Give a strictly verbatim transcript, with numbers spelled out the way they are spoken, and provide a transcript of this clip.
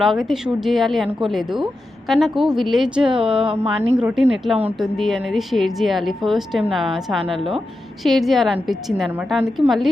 Vlog అయితే shoot చేయాలి అనుకోలేదు, కానీ నాకు village morning routine ఎట్లా ఉంటుంది అనేది షేర్ చేయాలి, ఫస్ట్ టైం నా ఛానల్లో షేర్ చేయాలనిపించింది అనమాట. అందుకే మళ్ళీ.